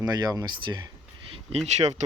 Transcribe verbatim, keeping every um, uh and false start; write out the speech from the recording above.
В наявності інші авто.